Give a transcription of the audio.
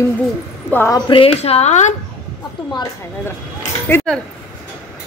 नींबू, बाप रे शान, अब तो मार खाएगा। इधर इधर।